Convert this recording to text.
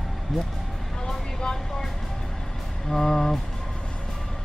Yep. How long were you gone for?